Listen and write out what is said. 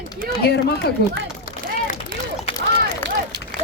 Гермаха gut.